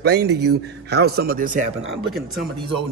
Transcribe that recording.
Explain to you how some of this happened. I'm looking at some of these old